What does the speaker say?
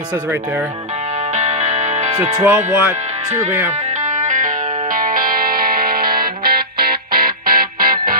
It says right there. It's a 12-watt tube amp.